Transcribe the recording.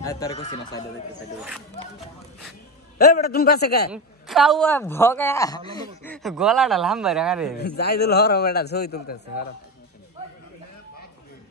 তারে কইছি না সাইডে দেখতে সাইডে। এই বেটা তুমি পাশে কে? কাউয়া ভগা গলাটা লম্বা রে। জাইদুল হর বেটা ছবি তুলতেছে হর।